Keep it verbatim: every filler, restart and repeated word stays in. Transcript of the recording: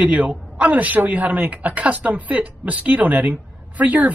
Video, I'm going to show you how to make a custom fit mosquito netting for your